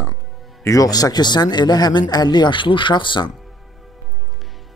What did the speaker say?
Yoxsa ki sən elə həmin 50 yaşlı uşaqsan.